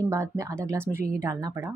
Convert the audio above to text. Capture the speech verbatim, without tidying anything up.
बाद में आधा ग्लास मुझे ये डालना पड़ा।